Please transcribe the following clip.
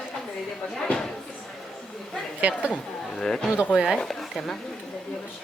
Çektin mi? Evet. Bunu da koyayım. Tamam.